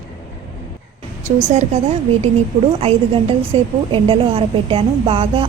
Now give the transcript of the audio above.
చూసారు కదా, వీటిని ఇప్పుడు 5 గంటల సేపు ఎండలో ఆరబెట్టాను. బాగా